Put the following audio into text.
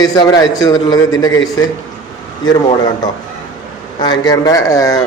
Case അവർ അയച്ചു തന്നിട്ടുള്ളത് ഇതിന്റെ കേസ് ഈ ഒരു മോഡലാണ് കേട്ടോ. ആങ്കറിന്റെ.